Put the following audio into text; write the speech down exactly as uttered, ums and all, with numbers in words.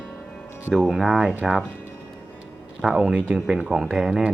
ดูง่ายครับ พระองค์นี้จึงเป็นของแท้แน่